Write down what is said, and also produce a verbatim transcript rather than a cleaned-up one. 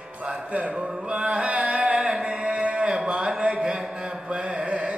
பார்த்தருள்வானே பாலகணப.